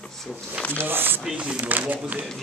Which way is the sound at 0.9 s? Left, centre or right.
Right.